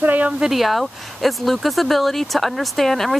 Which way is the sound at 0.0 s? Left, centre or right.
Right.